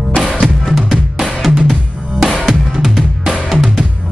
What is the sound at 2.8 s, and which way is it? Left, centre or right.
Drum, centre.